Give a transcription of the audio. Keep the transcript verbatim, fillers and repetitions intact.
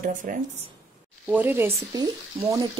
Friends. ஒரு recipe மூணு.